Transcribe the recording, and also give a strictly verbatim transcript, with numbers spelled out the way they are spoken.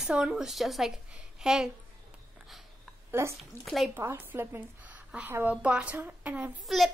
Someone was just like, hey, let's play bottle flipping. I have a bottle and I flip.